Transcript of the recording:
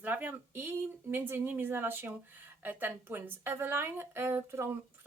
Pozdrawiam. I między innymi znalazł się ten płyn z Eveline, którą